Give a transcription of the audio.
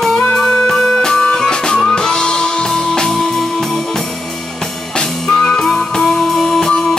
(no speech)